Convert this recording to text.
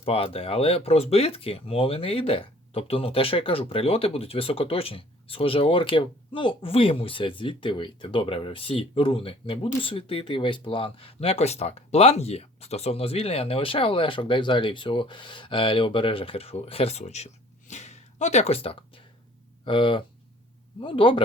Падає, але про збитки мови не йде. Тобто, ну, те, що я кажу, прильоти будуть високоточні. Схоже, орків, ну, вимусять звідти вийти. Добре, вже всі руни не буду світити весь план. Ну, якось так. План є стосовно звільнення не лише Олешок, да й взагалі всього лівобережжя Херсонщини. Ну, от якось так. Ну, добре.